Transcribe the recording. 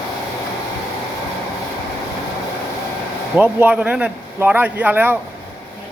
หัวบัวตัวนั้นน่ะรอได้กี่อันแล้ว